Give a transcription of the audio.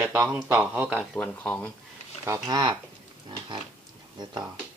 จะต้องต่อเข้ากับส่วนของจอภาพนะครับจะต่อ